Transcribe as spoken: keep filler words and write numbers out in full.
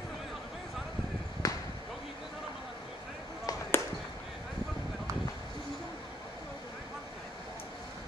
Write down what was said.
여기 있는 사람만 하는 거예요.